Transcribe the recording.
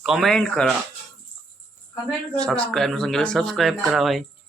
Comment करा. Comment. Subscribe नसेल केलं, सबस्क्राईब करा भाई.